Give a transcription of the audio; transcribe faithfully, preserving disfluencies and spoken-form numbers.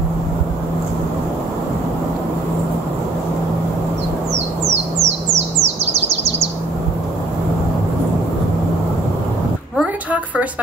We're gonna talk first about